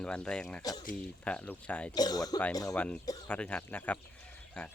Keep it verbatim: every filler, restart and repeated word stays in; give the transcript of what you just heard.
วันแรกนะครับที่พระลูกชายที่บวชไปเมื่อวันพฤหัสนะครับ อ่า